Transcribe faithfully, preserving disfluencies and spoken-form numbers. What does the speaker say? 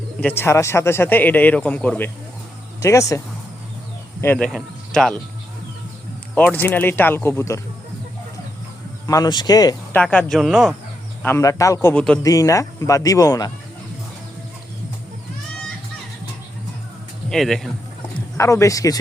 যে ছাড়ার সাথে সাথে এটা এরকম করবে, ঠিক আছে? এ দেখেন টাল, অরিজিনালি টাল কবুতর। মানুষকে টাকার জন্য আমরা টাল কবুতর দিই না বা দিবও না। এই দেখেন আরও বেশ কিছু।